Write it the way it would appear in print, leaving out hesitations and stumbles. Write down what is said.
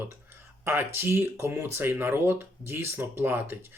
А ті, кому цей народ дійсно платить.